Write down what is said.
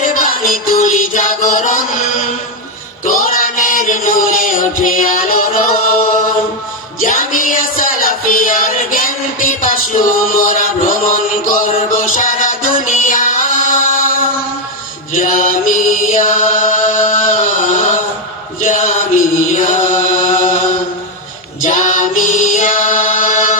বাণী তুলি জাগরণ, কোরআনের নূরে ওঠে আলোড়ন। জামিয়া সালাফিয়ার জ্ঞান পিপাসু মোরা ভ্রমণ করব সারা দুনিয়া। জামিয়া, জামিয়া, জামিয়া।